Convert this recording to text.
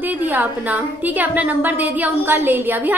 दे दिया अपना, ठीक है, अपना नंबर दे दिया उनका, ले लिया। अभी।